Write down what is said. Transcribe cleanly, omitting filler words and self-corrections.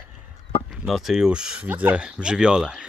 No ty już widzę w żywiole.